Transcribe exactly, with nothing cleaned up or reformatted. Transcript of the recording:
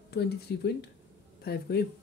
Twenty three point फाइभको है।